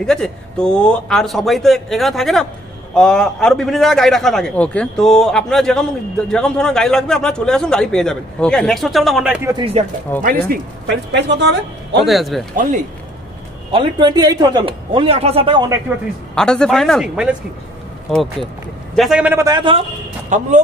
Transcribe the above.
ঠিক আছে? তো আর সব গাড়ি তো এখানে থাকে না, আরো বিভিন্ন জায়গায় গাড়ি রাখা থাকে। তো আপনার যেরকম যেরকম ধরনের গাড়ি লাগবে, আপনারা চলে আসুন, গাড়ি পেয়ে যাবেন। ঠিক আছে? নেক্সট হচ্ছে আমাদের Honda Activa 3G একটা। Mileage king. Price কত হবে? কত আসবে? অনলি 28,000, চলো, অনলি 28,000 টাকা Honda Activa 3G। 28-এ final? Mileage king. जैसा कि मैंने बताया था, हम लोग।